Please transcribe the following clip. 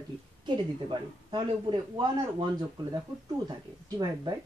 কি কেটে দিতে পারি। তাহলে উপরে 1 আর 1 যোগ করলে দেখো 2 থাকে, ডিভাইড বাই।